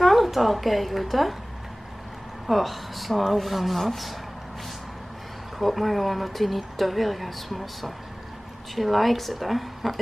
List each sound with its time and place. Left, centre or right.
0.0 s a woman's voice: centre
2.4 s speech: centre
5.6 s speech: centre